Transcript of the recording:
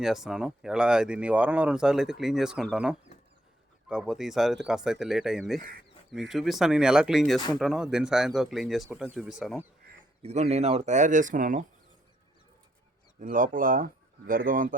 చేస్తున్నాను. ఎలా దీన్ని వారంలో 2 సార్లు అయితే క్లీన్ చేసుకుంటాను. కాకపోతే ఈసారి అయితే కాస్త అయితే లేట్ అయ్యింది. మీకు చూపిస్తాను నేను ఎలా క్లీన్ చేసుకుంటానో, దేని సాయంతో క్లీన్ చేసుకుంటానో చూపిస్తాను. ఇదిగోండి, నేను ఒకటి తయారు చేసుకున్నాను. దీని లోపల వ్యర్థం అంతా.